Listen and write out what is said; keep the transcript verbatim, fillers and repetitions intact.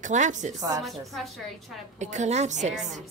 Collapses. So much pressure. You try to pull It collapses. Air and then